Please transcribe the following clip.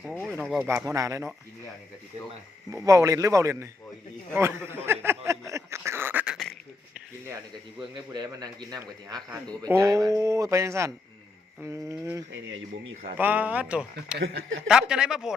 โอ้ยเนาะ เว้าบาปหัวหน้าเลยเนาะ กินแล้วนี่ก็สิตก เว้าเล่นหรือเว้าเล่นนี่ เว้าอีหลี กินแล้วนี่ก็สิเบิ่งได้ ผู้ใดมานั่งกินนำก็สิหาค่าตั๋วไปจ่าย โอ้ย ไปจั่งซั่น ไอ้เนี่ยอยู่บ่มีค่า ป๊าดโธ่ ตับจั่งใดมาโพด